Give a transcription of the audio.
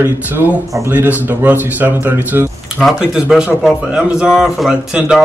32. I believe this is the Royalty 732. I picked this brush up off of Amazon for like $10.